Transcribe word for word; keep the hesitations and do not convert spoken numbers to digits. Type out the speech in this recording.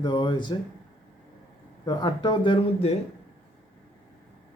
দেওয়া হয়েছে। তো আটটা অধ্যায়ের মধ্যে।